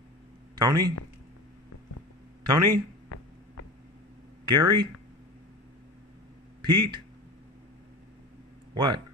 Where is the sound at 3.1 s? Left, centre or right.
Left.